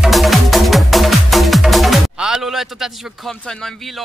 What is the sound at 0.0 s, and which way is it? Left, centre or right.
Music, centre.